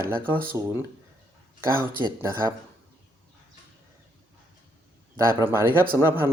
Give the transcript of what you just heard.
แล้วก็ 097 นะครับ ได้ประมาณนี้ครับสำหรับฮาน